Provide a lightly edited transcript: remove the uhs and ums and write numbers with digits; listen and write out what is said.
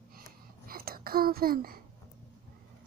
I have to call them.